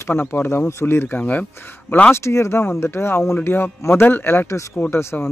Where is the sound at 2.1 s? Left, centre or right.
Left.